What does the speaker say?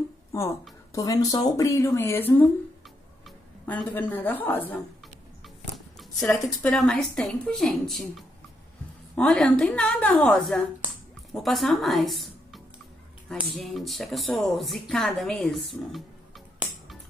Ó, tô vendo só o brilho mesmo, mas não tô vendo nada rosa. Será que tem que esperar mais tempo, gente? Olha, não tem nada rosa. Vou passar mais. Ai, gente, será que eu sou zicada mesmo?